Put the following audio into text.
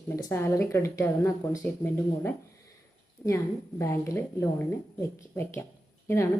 Salary credit ആകുന്ന account സ്റ്റേറ്റ്മെൻറ്റും കൂടെ ഞാൻ ബാങ്കിൽ ലോണിന് വയ്ക്കാം. ഇതാണ്.